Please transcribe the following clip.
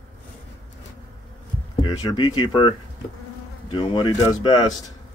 Here's your beekeeper, doing what he does best.